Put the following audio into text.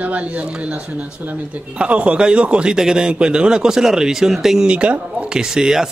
Válida a nivel nacional, solamente aquí. Ah, ojo, acá hay dos cositas que tener en cuenta. Una cosa es la revisión técnica que se hace.